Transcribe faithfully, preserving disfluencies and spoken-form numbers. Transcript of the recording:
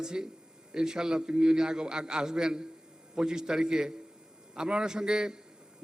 আছি। ইনশাল্লাহ তুমি উনি আসবেন পঁচিশ তারিখে। আমরা ওনার সঙ্গে।